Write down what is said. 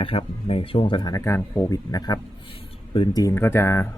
นะครับ ในช่วงสถานการณ์โควิดนะครับ ปืนจีนก็จะ